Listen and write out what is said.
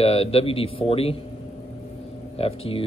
WD-40, after you